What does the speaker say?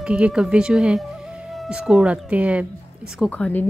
कि ये कौवे जो हैं इसको उड़ाते हैं, इसको खाने।